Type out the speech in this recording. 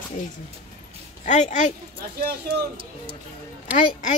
এই যে, এই এই এই এই।